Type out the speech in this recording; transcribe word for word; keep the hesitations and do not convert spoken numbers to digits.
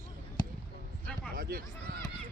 Вже пас. Владик.